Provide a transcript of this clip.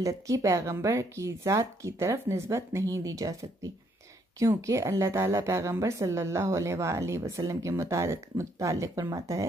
की पैगंबर की ज़ात की तरफ निस्बत नहीं दी जा सकती, क्योंकि अल्लाह ताला पैगंबर सल्लल्लाहु अलैहि वसल्लम के मुताल्लिक़ फरमाता है।